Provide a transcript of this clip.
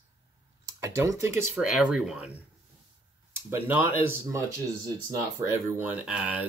I don't think it's for everyone, but not as much as it's not for everyone as